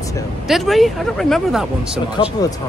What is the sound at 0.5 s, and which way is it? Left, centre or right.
Speech, centre.